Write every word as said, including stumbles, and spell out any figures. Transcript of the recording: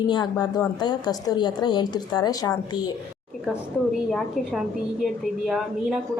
ಆಗಬಾರ್ದು ಅಂತ ಕಸ್ತೂರಿ ಹತ್ರ ಹೇಳ್ತಿರ್ತಾರೆ ಶಾಂತಿ. ಕಸ್ತೂರಿ, ಯಾಕೆ ಶಾಂತಿ ಹೀಗೆ ಹೇಳ್ತಾ ಇದೀಯಾ? ಮೀನಾ ಕೂಡ.